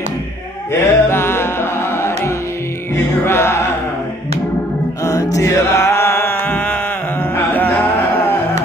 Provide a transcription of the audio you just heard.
Everybody right until I die.